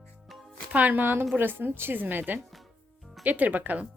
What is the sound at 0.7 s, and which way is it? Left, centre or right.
Speech, right.